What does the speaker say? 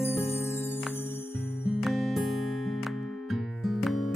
(no speech)